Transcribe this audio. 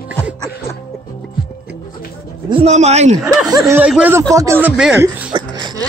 This is not mine. He's like, where the fuck is the beer?